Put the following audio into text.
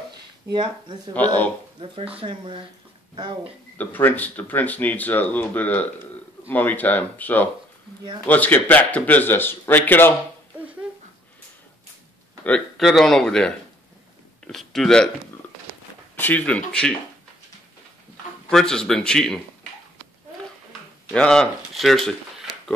Yeah, this is really the first time we're out. The prince needs a little bit of mummy time, so yeah. Let's get back to business. Right, kiddo? Mm-hmm. Right, get on over there. Let's do that. She's been cheating. Prince has been cheating. Yeah, seriously. Go.